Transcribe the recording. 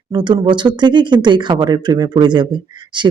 নতুন বছর থেকেই কিন্তু এই খাবারের প্রেমে পড়ে যাবে। সে।